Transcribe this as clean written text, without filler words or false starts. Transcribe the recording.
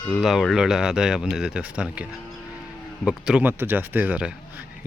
ಎಲ್ಲ ಒಳ್ಳೊಳ್ಳೆ ಆದಾಯ ಬಂದಿದೆ ದೇವಸ್ಥಾನಕ್ಕೆ. ಭಕ್ತರು ಮತ್ತು ಜಾಸ್ತಿ ಇದ್ದಾರೆ.